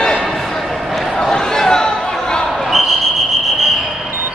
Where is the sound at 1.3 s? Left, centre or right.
Centre.